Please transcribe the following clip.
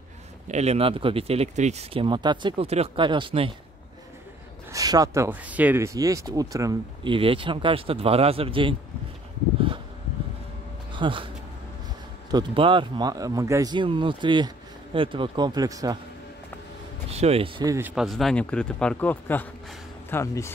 Или надо купить электрический мотоцикл трехколесный. Шаттл сервис есть утром и вечером, кажется, два раза в день. Тут бар, магазин внутри этого комплекса. Все есть. Здесь под зданием крытая парковка. Там.